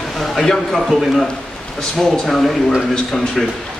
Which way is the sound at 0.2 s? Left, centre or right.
Centre.